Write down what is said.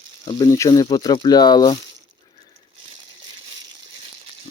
Аби нічого не потрапляло.